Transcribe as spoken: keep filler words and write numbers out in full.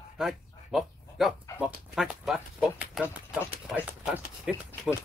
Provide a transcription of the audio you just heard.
Hai, một, go. Một, hai, ba, bốn, năm, sáu, bảy, tám, chín, mười.